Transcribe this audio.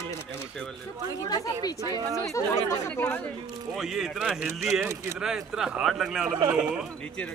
ओ ये इतना हेल्दी है कि इतना इतना हार्ड लगने वाला तुम लोगों को। नीचे।